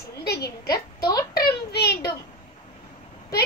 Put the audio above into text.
சிந்துகின்ற தோற்றம் வேண்டும்.